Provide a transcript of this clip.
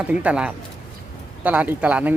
ถึงตลาด อีกตลาดหนึ่ง